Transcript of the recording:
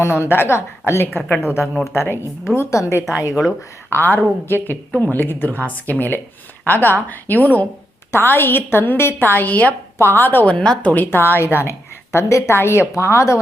ಅಂದಾಗ ಅಲ್ಲಿ ಕರ್ಕೊಂಡು ಹೋದಾಗ ನೋಡ್ತಾರೆ, ಇಬ್ಬರೂ ತಂದೆ ತಾಯಿಗಳು ಆರೋಗ್ಯ ಕೆಟ್ಟು ಮಲಗಿದ್ರು ಹಾಸಿಗೆ ಮೇಲೆ. ಆಗ ಇವನು ತಂದೆ ತಾಯಿಯ ಪಾದವನ್ನು ತೊಳಿತಾ ಇದ್ದಾನೆ. ತಂದೆ ತಾಯಿಯ ಪಾದವನ್ನು.